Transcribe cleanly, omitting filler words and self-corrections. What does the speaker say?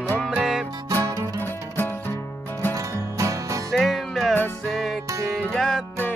Nombre. Se me hace que ya te